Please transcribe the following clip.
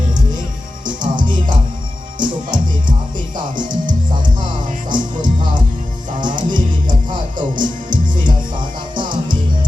หิอานิตัง สุปฏิฐาปิตังสัมมาสัมพุทธาสาลีริกธาตุศิลสานามามิ